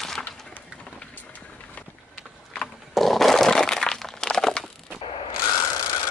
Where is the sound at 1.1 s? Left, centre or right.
Left.